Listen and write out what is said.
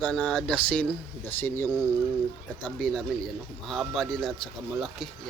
Na dasin, dasin yung katabi namin, yan, oh. Mahaba din at saka malaki.